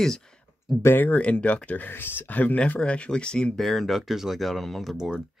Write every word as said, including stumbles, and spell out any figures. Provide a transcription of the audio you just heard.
These bare inductors. I've never actually seen bare inductors like that on a motherboard.